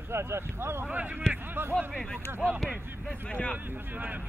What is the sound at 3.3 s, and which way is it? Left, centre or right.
Speech, left.